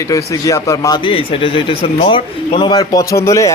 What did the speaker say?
এটা হচ্ছে গিয়ে আপনার মাদি, এই সাইডে যেটা হচ্ছে নর। কোনো ভাইয়ের পছন্দ হলে।